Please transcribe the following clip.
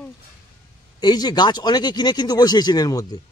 এই যে গাছ অনেকে কিনে কিন্তু বসিয়েছেন এর মধ্যে।